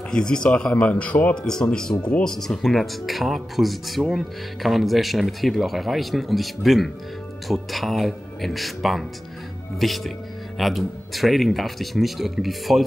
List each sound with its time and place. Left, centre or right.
0.1 s speech: centre
1.4 s speech: centre
2.3 s speech: centre